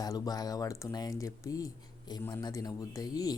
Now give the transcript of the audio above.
బాగా పడుతున్నాయని చెప్పి ఏమన్నా తినబుద్ధి అయ్యి.